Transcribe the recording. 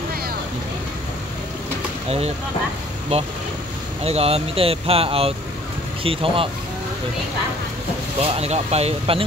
ບໍ່ ອັນນີ້ກໍມີແຕ່ພາເອົາຂີ້ຖົງອອກ. ບໍ່ ອັນນີ້ກໍໄປປັນໜຶ່ງ.